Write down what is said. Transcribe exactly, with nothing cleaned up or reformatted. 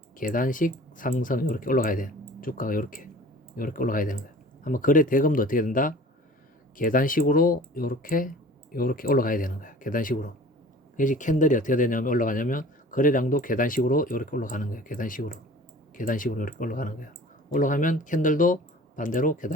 계단식 상승 이렇게 올라가야 돼요. 주가가 이렇게 이렇게 올라가야 되는 거야. 한번 거래 대금도 어떻게 된다? 계단식으로 이렇게 이렇게 올라가야 되는 거야. 계단식으로. 그래서 캔들이 어떻게 되냐면 올라가냐면 거래량도 계단식으로 이렇게 올라가는 거예요. 계단식으로. 계단식으로 이렇게 올라가는 거야. 올라가면 캔들도 반대로 계단.